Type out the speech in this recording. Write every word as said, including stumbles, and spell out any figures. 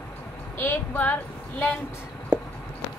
एक बार लेंथ।